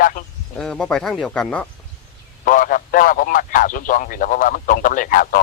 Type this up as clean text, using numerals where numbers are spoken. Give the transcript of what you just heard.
เออบ่ไปทางเดียวกันเนาะ บ่ครับ แต่ว่าผมมัก502พี่แหละเพราะว่ามันตรงกับเลข52